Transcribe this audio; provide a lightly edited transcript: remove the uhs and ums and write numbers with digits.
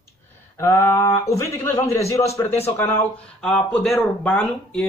O vídeo que nós vamos reagir hoje pertence ao canal Poder Urbano.